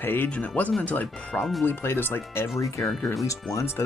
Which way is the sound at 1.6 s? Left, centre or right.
Left.